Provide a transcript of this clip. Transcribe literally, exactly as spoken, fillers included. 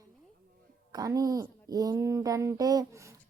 కానీ ఏంటంటే.